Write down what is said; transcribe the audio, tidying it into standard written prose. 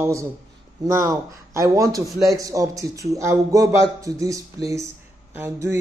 Now I want to flex up to 2. I will go back to this place and do.